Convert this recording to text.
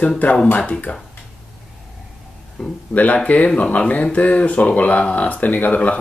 Traumática, de la que normalmente solo con las técnicas de relajación.